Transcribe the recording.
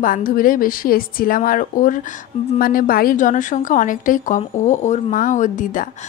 বান্ধবীরাই বেশি এসছিলাম। আর ওর মানে বাড়ির জনসংখ্যা অনেকটাই কম, ও, ওর মা, ওর দিদা।